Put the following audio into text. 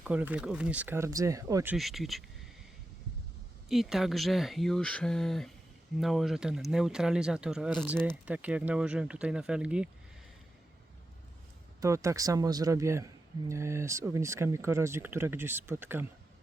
Jakiekolwiek ogniska rdzy oczyścić. I także już nałożę ten neutralizator rdzy, taki jak nałożyłem tutaj na felgi. To tak samo zrobię z ogniskami korozji, które gdzieś spotkam.